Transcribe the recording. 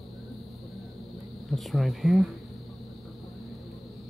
That's right here.